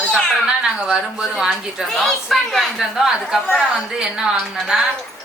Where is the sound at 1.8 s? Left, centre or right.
Centre.